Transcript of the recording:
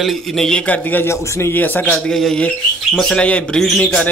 ने ये कर दिया या उसने ये ऐसा कर दिया या ये मसला, ये ब्रीड नहीं कर रहे।